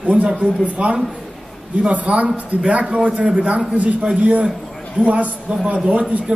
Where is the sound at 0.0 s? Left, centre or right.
Right.